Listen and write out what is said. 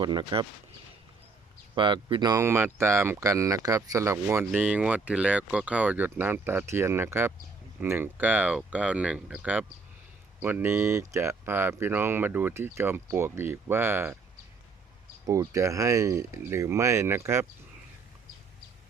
คนนะครับ ฝากพี่น้องมาตามกันนะครับสำหรับงวดนี้งวดที่แล้วก็เข้าหยดน้ำตาเทียนนะครับ1991นะครับ วันนี้จะพาพี่น้องมาดูที่จอมปลวกอีกว่า ปู่จะให้หรือไม่นะครับ